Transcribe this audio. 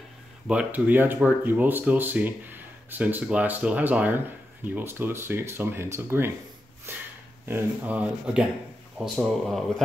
But through the edgework, you will still see, since the glass still has iron, you will still see some hints of green. And again, also with